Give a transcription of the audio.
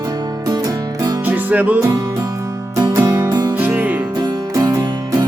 G7, C.